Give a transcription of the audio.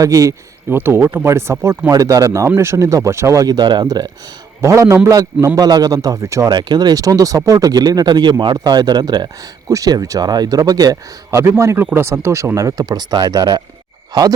ಆಗಿ ಇವತ್ತು ಓಟು ಮಾಡಿ ಸಪೋರ್ಟ್ ಮಾಡಿದ್ದಾರೆ, ನಾಮಿನೇಷನ್ನಿಂದ ಬಚಾವಾಗಿದ್ದಾರೆ ಅಂದರೆ ಬಹಳ ನಂಬಲಾಗದಂತಹ ವಿಚಾರ. ಯಾಕೆಂದರೆ ಇಷ್ಟೊಂದು ಸಪೋರ್ಟ್ ಗಿಲ್ಲಿ ನಟನಿಗೆ ಮಾಡ್ತಾ ಇದ್ದಾರೆ ಅಂದರೆ ಖುಷಿಯ ವಿಚಾರ. ಇದರ ಬಗ್ಗೆ ಅಭಿಮಾನಿಗಳು ಕೂಡ ಸಂತೋಷವನ್ನು ವ್ಯಕ್ತಪಡಿಸ್ತಾ ಇದ್ದಾರೆ. ಆದರೂ.